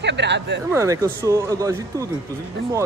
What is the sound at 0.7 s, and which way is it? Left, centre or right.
Speech, centre.